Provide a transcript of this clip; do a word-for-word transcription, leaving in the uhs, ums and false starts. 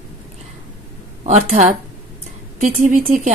অর্থাৎ পৃথিবী থেকে।